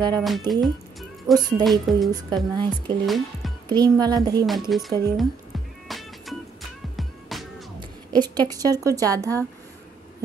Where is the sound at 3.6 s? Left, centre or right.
Centre.